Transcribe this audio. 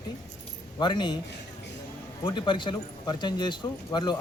వారిని పోటీ పరీక్షలు పరిచయం చేస్తూ వారిలో.